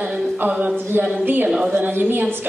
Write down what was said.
Av att vi är en del av denna gemenskap.